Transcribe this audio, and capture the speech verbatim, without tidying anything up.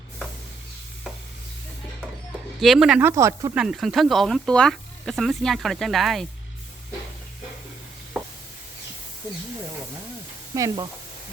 เก๋มื้อนั้นเฮาถอดชุดนั้นข้างเทิงก็ออกน้ำตัว ก็สามารถสิญาณเขาได้จังได๋ เป็นห้องเลยออกนะ แม่นบ่?